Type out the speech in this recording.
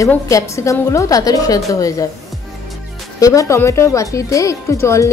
এবং ক্যাপসিকামগুলোও তাড়াতাড়ি সেদ্ধ হয়ে যায়। এবার টমেটোর বাটিতে একটু জল।